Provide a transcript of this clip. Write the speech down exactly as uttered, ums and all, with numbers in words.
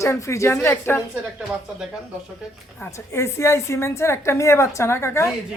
ফ্রিজিয়ানের একটা সিমেন্সের একটা বাচ্চা দেখান দর্শকের। আচ্ছা, এসিআই সিমেন্সের একটা মেয়ে বাচ্চা না কাকা? জি জি।